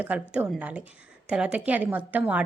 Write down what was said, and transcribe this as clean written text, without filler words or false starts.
కలుపుతూ ఉండాలి. తర్వాతకి అది మొత్తం వాటర్.